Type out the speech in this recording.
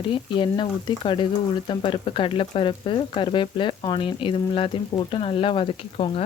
எண்ணெய் ஊற்றி கடுகு, உளுத்தம் பருப்பு, கடலைப்பருப்பு, கருவேப்பிலை, ஆனியன் இது எல்லாத்தையும் போட்டு நல்லா வதக்கிக்கோங்க.